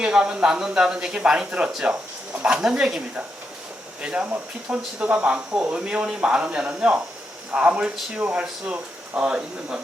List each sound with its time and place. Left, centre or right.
0.0 s speech: centre